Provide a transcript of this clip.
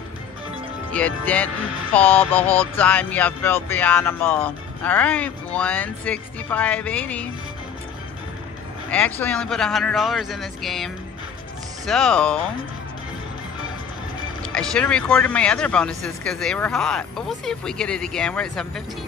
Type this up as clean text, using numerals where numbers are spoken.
You didn't fall the whole time, you filthy animal. All right, 165.80. I actually only put $100 in this game. So I should have recorded my other bonuses because they were hot. But we'll see if we get it again. We're at 715.